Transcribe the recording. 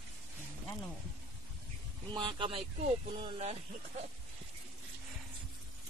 Ano, yung mga kamay ko, puno na.